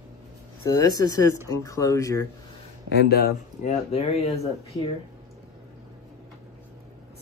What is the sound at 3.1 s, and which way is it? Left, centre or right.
Speech, left.